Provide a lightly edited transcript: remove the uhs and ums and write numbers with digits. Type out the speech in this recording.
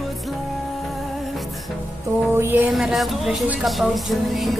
तो ये है मेरा ब्रशेस का पाउच जो मैंने।